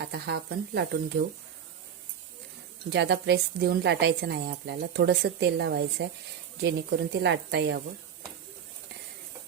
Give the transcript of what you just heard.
आता हा आपण लाटून घेऊ. जादा प्रेस देऊन लाटायचं नाही आपल्याला, थोडंसं तेल लावायचं आहे जेणेकरून ते लाटता यावं.